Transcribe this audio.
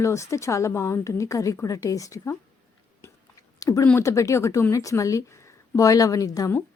వస్తే చాలా బాగుంటుంది కర్రీ కూడా టేస్ట్గా. ఇప్పుడు మూత పెట్టి ఒక 2 మినిట్స్ మళ్ళీ బాయిల్ అవ్వనిద్దాము.